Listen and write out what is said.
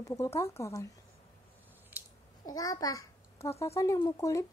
Pukul kakak kan? Enggak apa? Kakak kan yang mukulin.